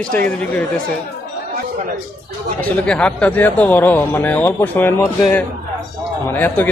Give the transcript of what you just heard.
30 টাকা কেজি বিক্রি হইতেছে। আসলে কি হাটটা যে এত বড়, মানে অল্প সময়ের মধ্যে মানে এত।